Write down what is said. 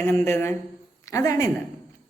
എങ്ങനെയുണ്ടെന്ന്. അതാണ് ഇന്ന്.